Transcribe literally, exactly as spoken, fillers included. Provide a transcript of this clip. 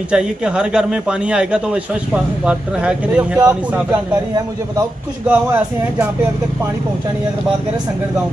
चाहिए कि हर घर में पानी आएगा तो वो स्वच्छ वाटर है कि नहीं है, पानी क्या पूरी साफ है। जानकारी है मुझे बताओ। कुछ गांव ऐसे हैं जहां पे अभी तक पानी पहुंचा नहीं है। अगर बात करें संगड़ गांव।